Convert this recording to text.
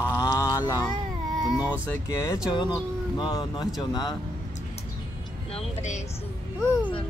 Ala, pues no sé qué he hecho, yo no he hecho nada. No, hombre, sí.